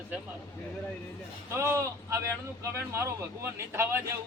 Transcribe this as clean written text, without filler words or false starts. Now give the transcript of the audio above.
છે મારો. તો આ વેણનું કવેણ મારો ભગવાન નહીં થવા દેવું.